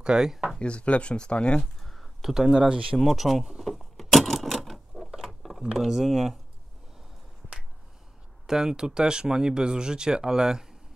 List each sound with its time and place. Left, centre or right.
0.0 s speech: centre
0.6 s speech: left
1.6 s a sound: centre
2.3 s speech: centre
3.0 s a sound: centre
5.6 s speech: centre
8.5 s speech: centre